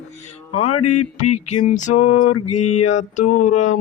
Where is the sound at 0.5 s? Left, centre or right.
Left.